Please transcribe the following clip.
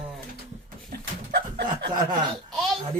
Sarah.